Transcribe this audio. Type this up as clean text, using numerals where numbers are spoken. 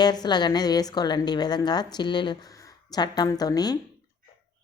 Layers లాగా అనేది వేసుకోవాలండి ఈ విధంగా చిల్లులు చట్టంతో.